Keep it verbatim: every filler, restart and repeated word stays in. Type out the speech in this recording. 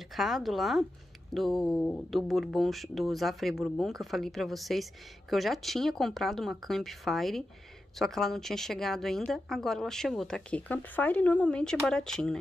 Mercado lá do, do Bourbon, do Zaffari Bourbon, que eu falei pra vocês que eu já tinha comprado uma Campfire, só que ela não tinha chegado ainda, agora ela chegou, tá aqui. Campfire normalmente é baratinho, né?